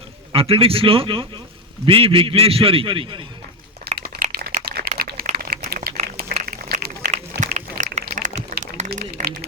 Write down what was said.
Athletics లో B Vighneshwari.